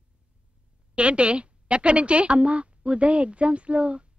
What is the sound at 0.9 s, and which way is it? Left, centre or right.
A woman's voice, right.